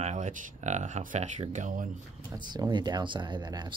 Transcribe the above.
Mileage, how fast you're going. That's the only downside that I've